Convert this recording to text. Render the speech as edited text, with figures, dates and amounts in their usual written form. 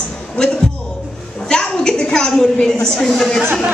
with a pole. That will get the crowd motivated to scream for their team.